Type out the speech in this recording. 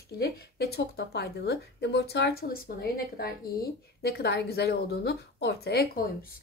Etkili ve çok da faydalı. Laboratuvar çalışmaları ne kadar iyi, ne kadar güzel olduğunu ortaya koymuş.